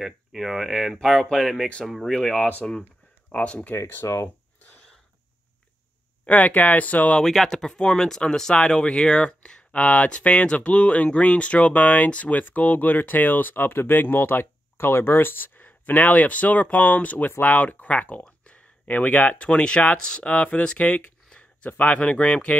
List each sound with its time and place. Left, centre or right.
0.0 s speech: centre
3.3 s speech: left
3.7 s speech: left
6.2 s speech: left
7.2 s speech: centre